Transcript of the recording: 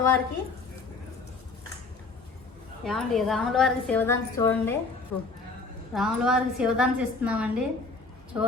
వారికి ఏమండి, రాముల వారికి శివధనుసు చూడండి. రాముల వారికి శివధనుసు ఇస్తున్నామండి.